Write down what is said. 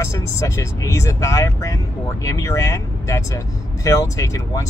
Such as azathioprine or Imuran. That's a pill taken once